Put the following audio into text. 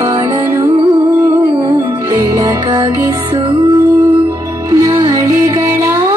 ಬಾಳನು ಬೆಳಕಾಗಿಸು ನಾಳೆಗಳ.